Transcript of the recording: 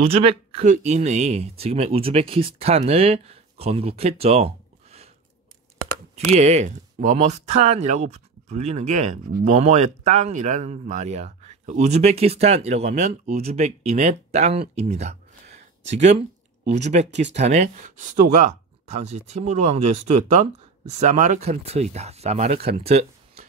우즈베크인이 지금의 우즈베키스탄을 건국했죠. 뒤에 뭐뭐스탄이라고 불리는 게 뭐뭐의 땅이라는 말이야. 우즈베키스탄이라고 하면 우즈벡인의 땅입니다. 지금 우즈베키스탄의 수도가 당시 티무르 왕조의 수도였던 사마르칸트이다. 사마르칸트.